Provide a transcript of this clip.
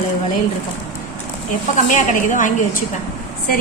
வளையல் இருக்கும். எப்போ கம்மியாக கிடைக்குதோ வாங்கி வச்சுப்பேன். சரி.